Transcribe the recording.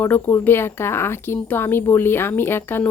বড় করবে একা। কিন্তু আমি বলি, আমি একা।